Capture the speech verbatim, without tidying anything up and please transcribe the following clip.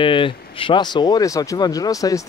șase ore sau ceva în genul ăsta. Este.